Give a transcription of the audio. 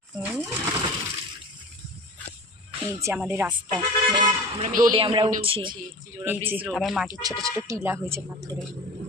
এই যে আমাদের রাস্তা, রোডে আমরা উঠছি। এই যে আবার মাটির ছোট ছোট টিলা হয়েছে পাথরের।